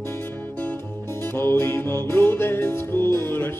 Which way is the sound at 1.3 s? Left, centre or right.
Left.